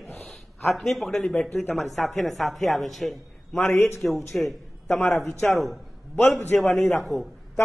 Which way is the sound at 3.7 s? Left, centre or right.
Left.